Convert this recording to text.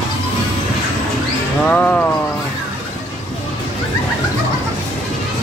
Oh.